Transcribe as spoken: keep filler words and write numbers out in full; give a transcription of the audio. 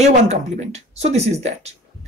A one complement. So this is that.